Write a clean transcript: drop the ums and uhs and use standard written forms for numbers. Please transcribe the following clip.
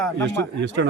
ಎಷ್ಟು?